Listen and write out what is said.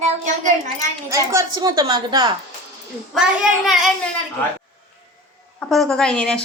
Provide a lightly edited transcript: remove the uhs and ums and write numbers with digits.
കുറച്ച് മുത്തമ്മാക്കിട്ടോ. അപ്പോൾ അതൊക്കെ കഴിഞ്ഞതിന് ശേഷം.